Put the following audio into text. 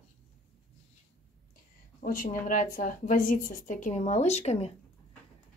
Очень мне нравится возиться с такими малышками.